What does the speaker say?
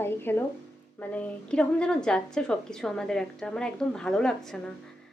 তাই খেলো। মানে কীরকম যেন যাচ্ছে সব কিছু আমাদের একটা, আমার একদম ভালো লাগছে না।